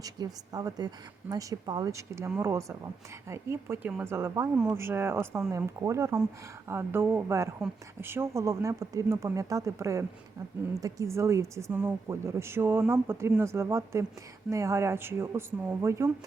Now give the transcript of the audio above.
Вставити наші палички для морозива. І потім ми заливаємо вже основним кольором до верху. Що головне потрібно пам'ятати при такій заливці основного кольору, що нам потрібно заливати не гарячою основою.